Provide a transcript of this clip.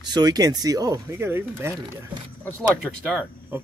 So you can see, oh, you got even battery there. That's electric start.